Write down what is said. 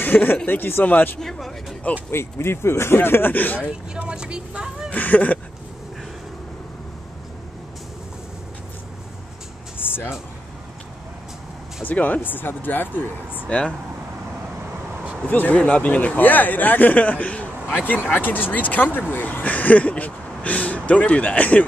Thank you so much. You're welcome. Thank you. Oh, wait, we need food. Yeah, food, right? You don't want your beef bun? So, how's it going? This is how the drive-thru is. Yeah. It feels weird not being in the car. Yeah, it actually. I can just reach comfortably. Don't do that.